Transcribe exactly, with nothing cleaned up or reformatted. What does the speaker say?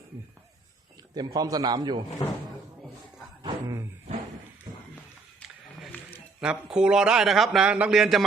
เตรียมพร้อมสนามอยู่ อืม นะครับครูรอได้นะครับนะ นักเรียนจะมา